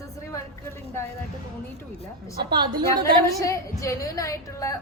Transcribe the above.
വഴക്കുകൾ ഉണ്ടായതായിട്ട് തോന്നിയിട്ടുമില്ല. അപ്പൊ അതിലൂടെ ഞങ്ങളുടെ പക്ഷേ ജെന്യൂൻ ആയിട്ടുള്ള.